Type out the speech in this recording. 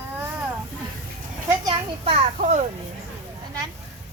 เฮ็ดหยังนี่ป้าเขาเอิ้นนี่ อันนั้น